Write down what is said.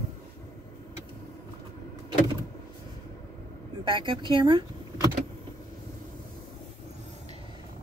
Backup camera.